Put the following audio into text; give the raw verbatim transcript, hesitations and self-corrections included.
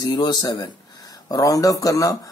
zero seven. Round off करना।